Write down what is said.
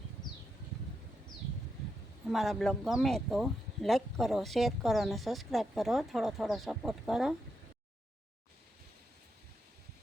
અમારા બ્લોગ ગમે તો લાઈક કરો, શેર કરો અને સબસ્ક્રાઈબ કરો. થોડો થોડો સપોર્ટ કરો.